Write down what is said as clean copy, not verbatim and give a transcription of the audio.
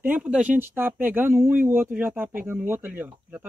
Tempo da gente tá pegando um e o outro já tá pegando o outro ali, ó. Já tá.